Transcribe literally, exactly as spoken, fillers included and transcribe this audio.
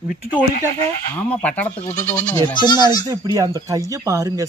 விட்டுட்டு ஓடிட்டாங்க. ஆமா, பட்டணத்துக்கு விட்டுட்டு ஒண்ணு. எத்தனை நாளைக்கு தான் இப்படி? அந்த கைய பாருங்க.